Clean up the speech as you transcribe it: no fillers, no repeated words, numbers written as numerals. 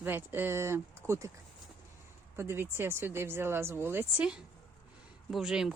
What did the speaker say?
Кутик. Подивіться, я сюди взяла з вулиці, бо вже їм.